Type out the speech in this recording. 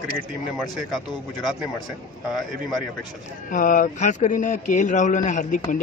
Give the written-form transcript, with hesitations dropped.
Cricket ટીમને મળશે કાં તો ગુજરાતને મળશે, એવી મારી અપેક્ષા છે. ખાસ કરીને કેએલ રાહુલ અને હાર્દિક પંડ્યા.